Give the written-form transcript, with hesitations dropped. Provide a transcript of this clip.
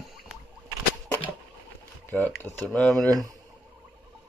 Got the thermometer.